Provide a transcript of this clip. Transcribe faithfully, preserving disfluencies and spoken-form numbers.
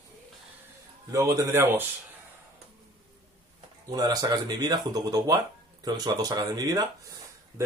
Luego tendríamos una de las sagas de mi vida junto con God of War, creo que son las dos sagas de mi vida.